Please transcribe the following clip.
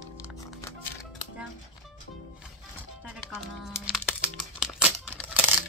じゃん。誰かな。